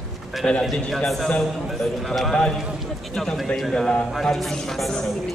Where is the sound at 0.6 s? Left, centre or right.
Centre.